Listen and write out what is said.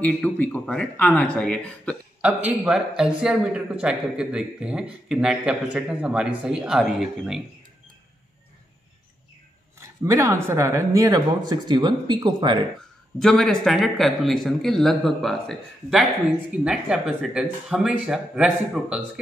82 picofarad आना चाहिए। तो अब एक बार LCR metre को चेक करके देखते हैं कि नेट कैपेसिटेंस हमारी सही आ रही है कि नहीं। मेरा आंसर आ रहा है near about 61 picofarad, जो मेरे स्टैंडर्ड कैलकुलेशन के लगभग पास है। That means कि नेट कैपेसिटेंस हमेशा रेसिप्रोकल्स के